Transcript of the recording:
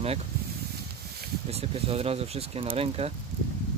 Wysypię sobie od razu wszystkie na rękę.